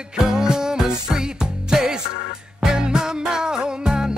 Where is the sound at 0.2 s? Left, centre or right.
Centre.